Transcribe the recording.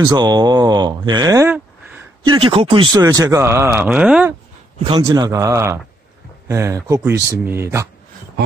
예? 이렇게 걷고 있어요, 제가. 예? 이 강진아가, 예, 걷고 있습니다.